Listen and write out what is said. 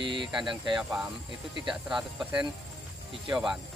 Di kandang Jaya Farm itu tidak 100% hijauan.